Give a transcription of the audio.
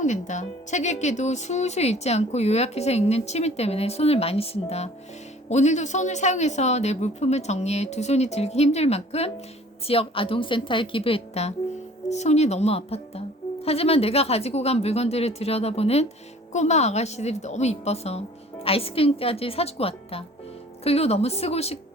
된다. 책 읽기도 수수 읽지 않고 요약해서 읽는 취미 때문에 손을 많이 쓴다. 오늘도 손을 사용해서 내 물품을 정리해 두 손이 들기 힘들 만큼 지역 아동센터에 기부했다. 손이 너무 아팠다. 하지만 내가 가지고 간 물건들을 들여다보는 꼬마 아가씨들이 너무 이뻐서 아이스크림까지 사주고 왔다. 글도 너무 쓰고